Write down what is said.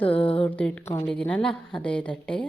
ಹುರಿದು ಇಟ್ಕೊಂಡಿದ್ದೀನಲ್ಲ, ಅದೇ ತಟ್ಟೆಗೆ.